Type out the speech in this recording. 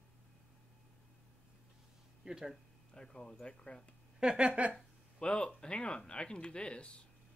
Your turn. I call it that crap. Well, hang on. I can do this.